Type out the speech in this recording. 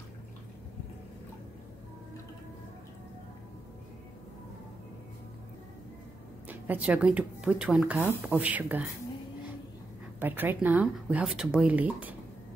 That's we are going to put 1 cup of sugar. But right now we have to boil it.